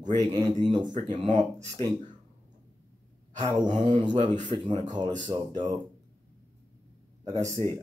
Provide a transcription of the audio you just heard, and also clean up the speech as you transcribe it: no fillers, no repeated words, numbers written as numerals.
Greg Anthony, no freaking Mark Stink, Hollow Holmes, whatever you freaking want to call yourself, dog. Like I said,